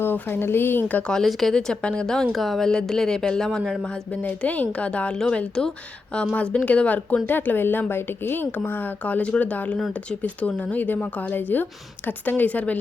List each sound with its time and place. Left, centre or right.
0.0 s a woman's voice: left
1.0 s a woman's voice: centre
2.3 s speech: centre
2.6 s a woman's voice: centre
4.2 s a woman's voice: left